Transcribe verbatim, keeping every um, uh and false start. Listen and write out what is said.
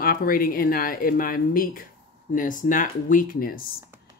Operating in my, in my meekness, not weakness.